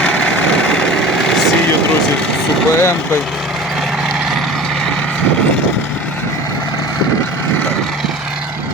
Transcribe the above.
Сію, друзі, з УПМ-кою.